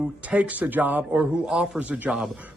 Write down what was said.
Takes a job or who offers a job.